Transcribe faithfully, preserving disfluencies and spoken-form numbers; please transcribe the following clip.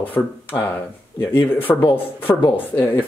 For uh, yeah, even for both for both if.